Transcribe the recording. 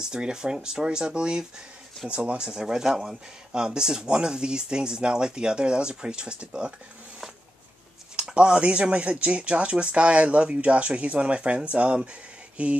Three different stories, I believe. It's been so long since I read that one. This is One of These Things Is Not Like the Other. That was a pretty twisted book. Oh, these are my Joshua Sky. I love you, Joshua. He's one of my friends. He